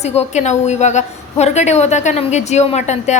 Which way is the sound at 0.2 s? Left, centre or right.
Left.